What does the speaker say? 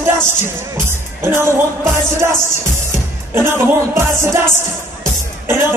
Dust. Another one bites the dust. Another one bites the dust. Another.